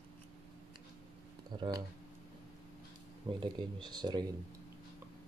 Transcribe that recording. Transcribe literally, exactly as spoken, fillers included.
Para mailagay nyo sa sarili.